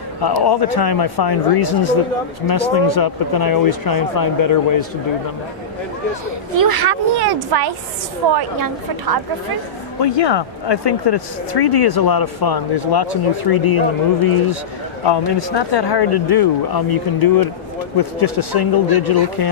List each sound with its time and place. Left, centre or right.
0.2 s speech: left
6.6 s speech: right
10.0 s speech: left